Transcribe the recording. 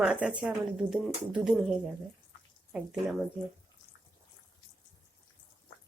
মাছ আছে, আমাদের দুদিন দুদিন হয়ে যাবে। একদিন আমাদের।